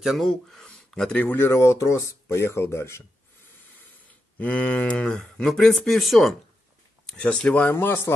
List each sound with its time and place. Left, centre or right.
0.0 s speech: centre
1.2 s speech: left
4.4 s speech: left; by 6.3 s centre
7.2 s speech: centre
7.7 s speech: left